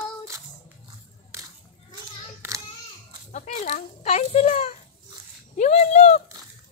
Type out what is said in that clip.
Okay lang. Kain sila. Yuan, look!